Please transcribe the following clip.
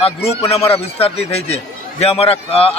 આ ગ્રુપ અને અમારા વિસ્તારથી થઈ છે, જે અમારા.